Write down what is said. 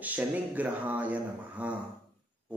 శనిగ్రహాయ నమః.